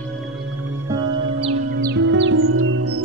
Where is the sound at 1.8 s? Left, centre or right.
Right.